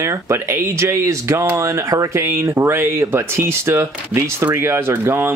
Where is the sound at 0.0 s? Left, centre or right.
Right.